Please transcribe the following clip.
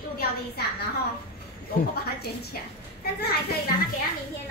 路掉地上，然后我把它捡起来，但这还可以吧？他给他明天。